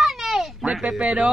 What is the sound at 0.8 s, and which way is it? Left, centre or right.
Speech, right.